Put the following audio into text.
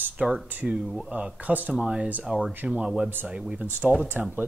Start to customize our Joomla website. We've installed a template.